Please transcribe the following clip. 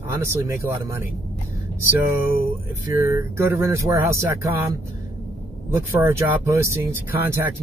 Honestly, make a lot of money. So if you go to renterswarehouse.com, look for our job postings, contact